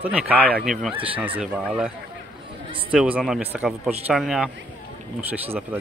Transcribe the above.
To nie kajak, nie wiem, jak to się nazywa, ale z tyłu za nami jest taka wypożyczalnia. Muszę się zapytać.